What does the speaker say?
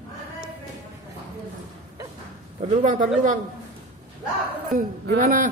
Tar dulu bang, tar dulu bang. Gimana?